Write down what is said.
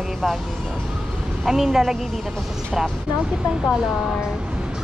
Bagay-bagay doon. I mean, lalagay dito to sa strap. Now, cute ng color.